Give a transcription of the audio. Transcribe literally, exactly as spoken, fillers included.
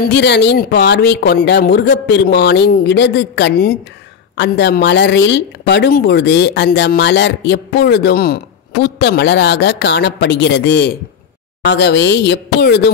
சந்திரனின் பார்வை கொண்ட முருகப்பெருமானின் இடது கண் அந்த மலரில் படும்பொழுது அந்த மலர் எப்பொழுதும் பூத்த மலராக காணப்படுகிறது. ஆகவே எப்பொழுதும்.